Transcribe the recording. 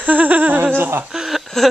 Time's up.